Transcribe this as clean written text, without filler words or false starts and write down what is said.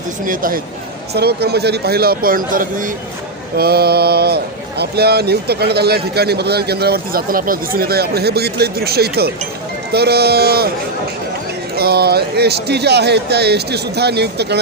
दिसून येत आहेत. सर्व कर्मचारी पाहिलं आपण तर अगदी आपल्या नियुक्त करण्यात आलेल्या ठिकाणी मतदान केंद्रावरती जाताना आपल्याला दिसून येत आहे. आपण हे बघितलं दृश्य इथं तर ST ज्या आहेत त्या STसुद्धा नियुक्त करण्यात.